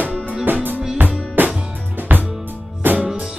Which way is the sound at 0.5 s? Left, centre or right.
Right.